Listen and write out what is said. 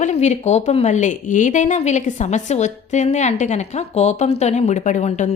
వీరి కోపం వల్లే. ఏదైనా వీళ్ళకి సమస్య వస్తుంది అంటే కనుక కోపంతోనే ముడిపడి ఉంటుంది.